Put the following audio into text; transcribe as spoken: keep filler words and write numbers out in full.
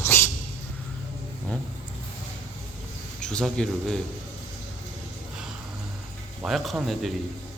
어? 주사기를 왜 하, 마약하는 애들이.